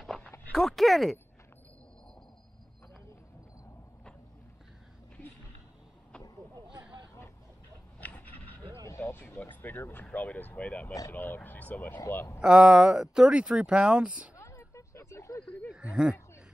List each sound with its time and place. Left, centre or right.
0.5 s speech: centre
8.0 s dog: left
9.0 s speech: left
12.4 s speech: centre
14.3 s a sound: left
15.7 s speech: centre